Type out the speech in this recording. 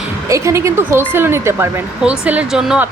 এখানে কিন্তু হোলসেলও নিতে পারবেন। হোলসেলের জন্য।